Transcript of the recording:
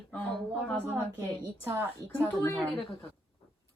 어, 화도 산악회 2차 금토일이를 그렇게.